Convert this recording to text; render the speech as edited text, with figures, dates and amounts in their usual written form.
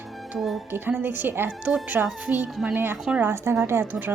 তো এখানে দেখছি এত ট্রাফিক, মানে এখন রাস্তাঘাটে এত।